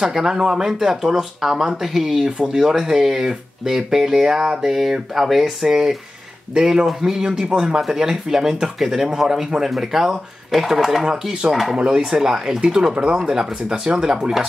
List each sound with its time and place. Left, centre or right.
0.0 s speech: centre
11.7 s speech: centre